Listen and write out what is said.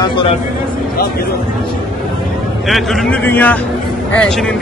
Sorarsın. Evet, Ölümlü Dünya 2'nin.